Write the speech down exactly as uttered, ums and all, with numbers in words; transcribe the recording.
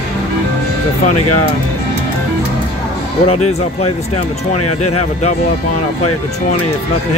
He's a funny guy. What I'll do is I'll play this down to twenty. I did have a double up on. I'll play it to twenty. If nothing